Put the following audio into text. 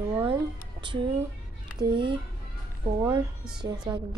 1, 2, 3, 4. It's just like a